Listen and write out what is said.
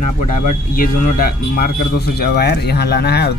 आपको डाइवर्ट ये दोनों मार कर दोस्तों वायर यहाँ लाना है और।